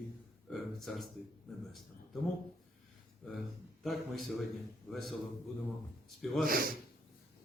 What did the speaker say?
В Царстві Небесному. Тому так ми сьогодні весело будемо співати.